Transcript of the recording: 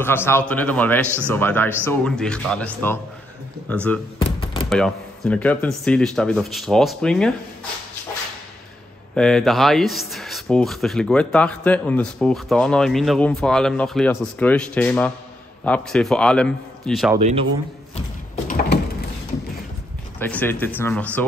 Du kannst das Auto nicht einmal waschen, so, weil da ist so undicht alles da. Also, ja, seine gehört, das Ziel ist, da wieder auf die Straße bringen. Das heisst, es braucht ein bisschen Gutachten und es braucht da noch im Innenraum vor allem noch ein bisschen, also das grösste Thema, abgesehen von allem, ist auch der Innenraum. Der sieht jetzt nämlich so.